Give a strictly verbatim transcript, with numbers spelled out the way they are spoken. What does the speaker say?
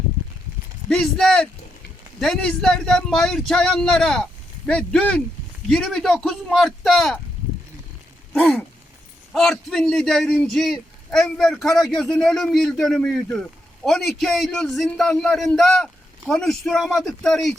Bizler denizlerden Mahir Çayanlara ve dün yirmi dokuz Mart'ta Artvinli devrimci Enver Karagöz'ün ölüm yıl dönümüydü. on iki Eylül zindanlarında konuşturamadıkları için.